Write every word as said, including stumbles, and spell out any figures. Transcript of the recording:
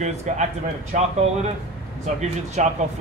It's got activated charcoal in it, so it gives you the charcoal.